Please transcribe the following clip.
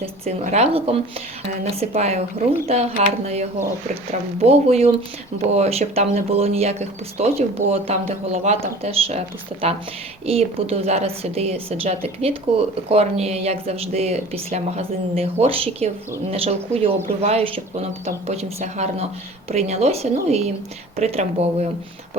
З цим равликом. Насипаю ґрунта, гарно його притрамбовую, бо щоб там не було ніяких пустотів, бо там, де голова, там теж пустота. І буду зараз сюди саджати квітку. Корні, як завжди, після магазинних горщиків, не жалкую, обриваю, щоб воно там потім все гарно прийнялося, ну і притрамбовую.